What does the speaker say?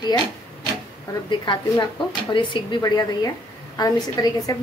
है। और अब दिखाती हूँ मैं आपको। और ये सिक भी बढ़िया गई है। और हम इसी तरीके से।